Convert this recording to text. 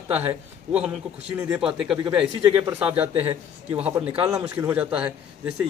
है वो हम उनको खुशी नहीं दे पाते। कभी कभी ऐसी जगह पर सांप जाते हैं कि वहाँ पर निकालना मुश्किल हो जाता है। जैसे।